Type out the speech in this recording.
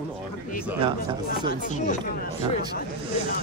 Sein. Ja. Das ist ja inszeniert. Ja.